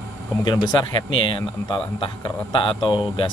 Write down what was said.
Kemungkinan besar headnya ya, entah kereta atau gas.